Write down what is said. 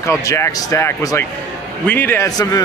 Called Jack Stack was like, we need to add something.